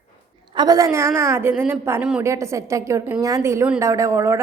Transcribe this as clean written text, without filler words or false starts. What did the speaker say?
അപ്പോൾ തന്നെ ഞാൻ ആദ്യം തന്നെ ഉപ്പാനും മുടിയായിട്ട് സെറ്റാക്കി കൊടുക്കണം. ഞാൻ ഇതിലും ഉണ്ട് അവിടെ ഓളോട്.